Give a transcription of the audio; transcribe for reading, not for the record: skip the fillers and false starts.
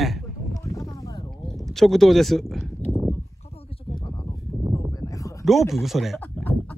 直登です。ロープそれ。